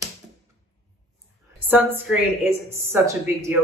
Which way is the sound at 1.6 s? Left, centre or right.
Centre.